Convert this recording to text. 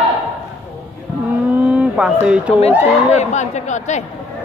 ប៉ាសេចូលទៀត បានចិត្តក៏អត់ចេះ។